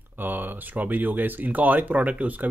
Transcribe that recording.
Strawberry हो गया। इनका और एक प्रोडक्ट है उसका।